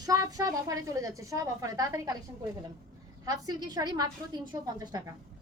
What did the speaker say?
সব সব অফারে চলে যাচ্ছে, সব অফারে, তাড়াতাড়ি কালেকশন করে ফেলেন। হাফ সিল্কের শাড়ি মাত্র 350 টাকা।